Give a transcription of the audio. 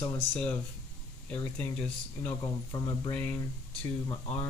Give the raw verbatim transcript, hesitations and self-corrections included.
So instead of everything just, you know, going from my brain to my arm.